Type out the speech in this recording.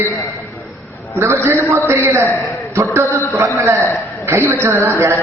இந்த வருஷம் என்னமோ தெரியல, தொட்டது தொடங்கல, கை வச்சதெல்லாம் வேலை.